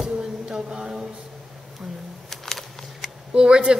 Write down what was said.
Doing Delgado's. Well, we're